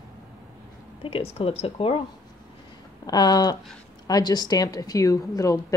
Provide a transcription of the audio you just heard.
I think it's Calypso Coral. I just stamped a few little